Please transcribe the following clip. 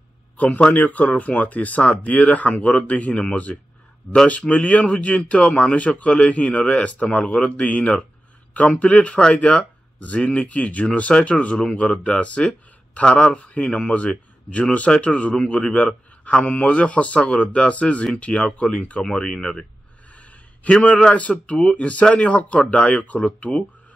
kompani ókkolor fúañti sáñt diyére ham gorédde hínor mazé 10 miliyon foijjonto manúic ókkole hínore estemal gorédde hínor kompilit faida ziín niki jenosaidor zulum gorédde asé, tarár hínor mazé jenosaidor zulum goríbar hamor mazé hóssa gorédde asé, ziín thiañ ókkol inkom ór hínore. Human rights ottu, insáni hókkor dhái ókkolottu